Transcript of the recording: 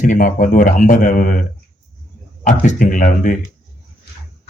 சினிமாவுக்கு வந்து ஒரு 50-60 ஆர்டிஸ்ட்டுங்களை வந்து.